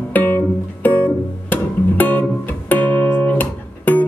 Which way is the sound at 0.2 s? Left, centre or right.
Left.